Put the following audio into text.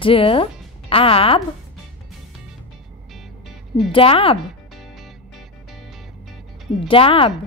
D, ab, dab, dab.